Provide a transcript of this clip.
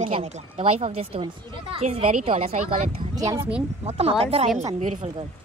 The wife of the stones. She is very tall, that's why I call it Khiangs mean tall, slim and beautiful girl.